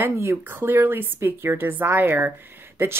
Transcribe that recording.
When you clearly speak your desire, the